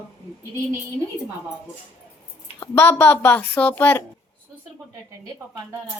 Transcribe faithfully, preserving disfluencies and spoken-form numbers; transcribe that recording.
ఇది నేను, ఇది మా బాబు. అబ్బా అబ్బా, సూపర్. చూసులు పుట్టండి పాప. అందరూ.